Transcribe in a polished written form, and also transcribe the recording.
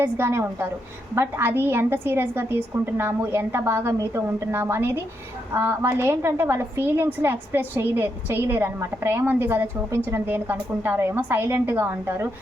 సీరియస్గానే ఉంటారు. బట్ అది ఎంత సీరియస్గా తీసుకుంటున్నాము, ఎంత బాగా మీతో ఉంటున్నాము అనేది వాళ్ళు ఏంటంటే వాళ్ళ ఫీలింగ్స్లో ఎక్స్ప్రెస్ చేయలేరు అనమాట. ప్రేమ ఉంది కదా చూపించడం దేనికి అనుకుంటారో ఏమో, సైలెంట్గా ఉంటారు.